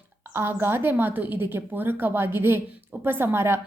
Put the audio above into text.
ಆ ಗಾದೆ ಮಾತು ಇದಕ್ಕೆ ಪೂರಕವಾಗಿದೆ. ಉಪಸಂಹಾರ.